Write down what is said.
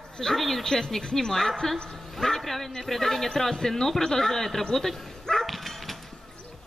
К сожалению, участник снимается за неправильное преодоление трассы, но продолжает работать.